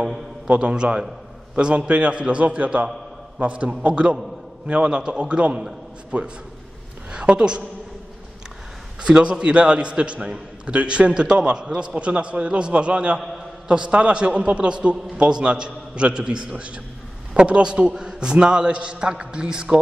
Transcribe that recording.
Podążają. Bez wątpienia filozofia ta ma w tym ogromny, miała na to ogromny wpływ. Otóż w filozofii realistycznej, gdy święty Tomasz rozpoczyna swoje rozważania, to stara się on po prostu poznać rzeczywistość. Po prostu znaleźć tak blisko